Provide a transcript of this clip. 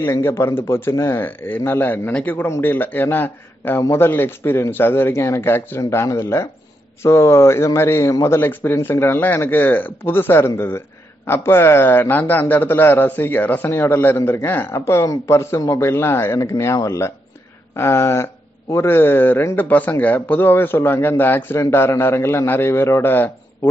எங்கே பறந்து போச்சுன்னு என்னால் நினைக்க கூட முடியல. ஏன்னா முதல் எக்ஸ்பீரியன்ஸ், அது வரைக்கும் எனக்கு ஆக்சிடெண்ட் ஆனதில்லை. ஸோ இது மாதிரி முதல் எக்ஸ்பீரியன்ஸுங்கிறனால எனக்கு புதுசாக இருந்தது. அப்போ நான் தான் அந்த இடத்துல ரசனையோடல இருந்திருக்கேன். அப்போ பர்ஸு மொபைல்லாம் எனக்கு ஞாபகம் இல்லை. ஒரு ரெண்டு பசங்க, பொதுவாகவே சொல்லுவாங்க இந்த ஆக்சிடெண்ட் ஆகிற நேரங்களில் நிறைய பேரோட.